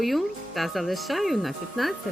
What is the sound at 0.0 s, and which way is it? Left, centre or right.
Speech, centre.